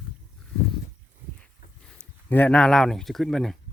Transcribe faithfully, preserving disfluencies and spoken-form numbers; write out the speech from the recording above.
นี่แหละหน้าเล่าวนี่จะขึ้นไปนี่